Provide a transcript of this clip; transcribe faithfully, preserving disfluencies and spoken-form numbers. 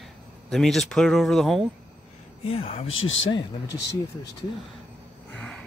Let me just put it over the hole? Yeah, I was just saying. Let me just see if there's two.